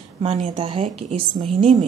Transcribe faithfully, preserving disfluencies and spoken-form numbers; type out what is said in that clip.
मान्यता है कि इस महीने में।